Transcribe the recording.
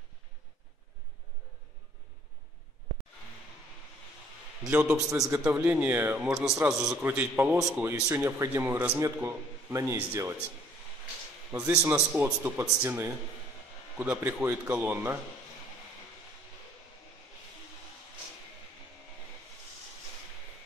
Для удобства изготовления можно сразу закрутить полоску и всю необходимую разметку на ней сделать. Вот здесь у нас отступ от стены, куда приходит колонна.